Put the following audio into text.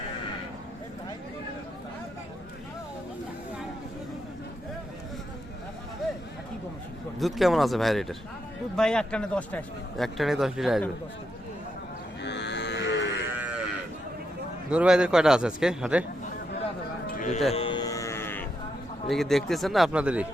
দুধ কেমন আছে ভাইয়ের এটার? দুধ ভাই এক টানে 10টা আসবে। একটা নিয়ে 10 লিটার আসবে। নূর ভাইদের কয়টা আছে আজকে হাটে? দুইটা। এটা কি দেখতেছেন না আপনাদেরই?